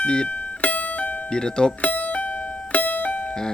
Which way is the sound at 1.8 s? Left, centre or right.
Left.